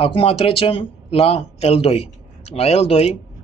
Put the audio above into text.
Acum trecem la L2. La L2.